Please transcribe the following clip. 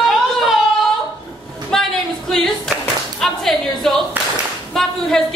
Roll call! My name is Cletus. I'm 10 years old. My food has